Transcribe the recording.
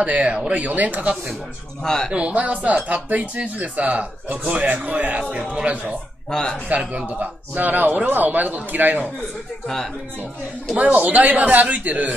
で、俺は4年かかってんの。はい。でもお前はさ、たった1日でさ、おこうやこうやってやってもらうでしょ。はい。ヒカルくんとか。だから俺はお前のこと嫌いなの。はい。そう。お前はお台場で歩いてる。